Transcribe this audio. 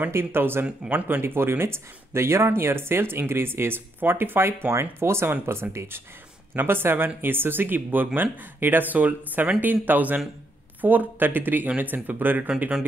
17,124 units. The year-on-year sales increase is 45.47%. Number 7 is Suzuki Burgman. It has sold 17,433 units in February 2024.